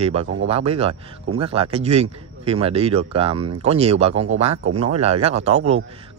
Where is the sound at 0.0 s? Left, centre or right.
Centre.